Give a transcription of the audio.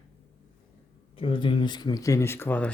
Gördüyünüz kimi geniş kvadrat.